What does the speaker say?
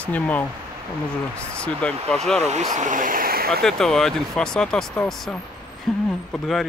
Снимал. Он уже с следами пожара, выселенный. От этого один фасад остался. Подгорел.